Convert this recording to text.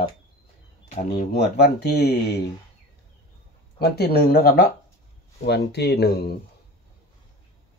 อันนี้งวดวันที่ 1 นะครับเนาะ วันที่ 1